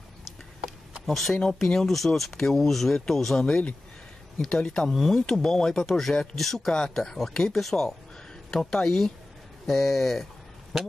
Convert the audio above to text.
Não sei na opinião dos outros, porque eu uso ele, estou usando ele. Então ele está muito bom aí para projeto de sucata, ok, pessoal? Então tá aí. Vamos.